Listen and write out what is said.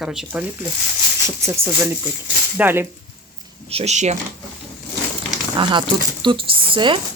Коротше, поліплю, щоб це все заліпити. Далі. Що ще? Ага, тут все.